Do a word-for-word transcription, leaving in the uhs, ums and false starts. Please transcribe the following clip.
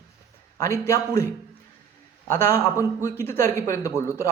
आणि त्यापुढे आता आपण किती तारखेपर्यंत बोललो तर?